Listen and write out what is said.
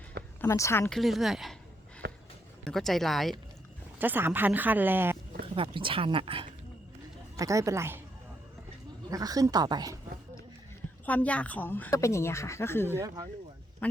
แต่มันชันขึ้นเรื่อยๆ มันก็ใจร้าย จะ3,000ขั้นแล้วคือแบบมันชันอะแต่ก็ไม่เป็นไร แล้วก็ขึ้นต่อไป ความยากของก็เป็นอย่างเงี้ยค่ะ ก็คือ มัน